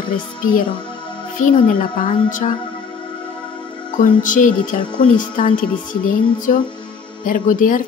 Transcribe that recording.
Respiro fino nella pancia, concediti alcuni istanti di silenzio per goderti.